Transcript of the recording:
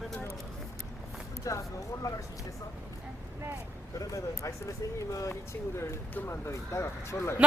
혼자 너 올라갈 수 있겠어? 네. 그러면은 가이슬러 선생님은 이 친구들 좀만 더 있다가 같이 올라가.